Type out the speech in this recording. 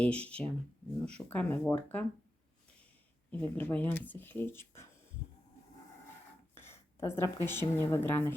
No, szukamy worka i wygrywających liczb. Ta zdrapka jeszcze mnie wygranych.